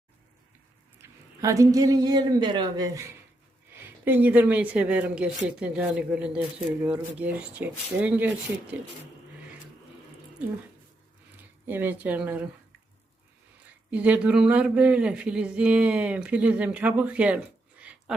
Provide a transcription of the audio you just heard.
Hadi gelin yiyelim beraber. Ben yedirmeyi severim gerçekten, canı gönülden söylüyorum. Gerçekten gerçekten. Evet canlarım. Bize durumlar böyle. Filizim, Filizim çabuk gel.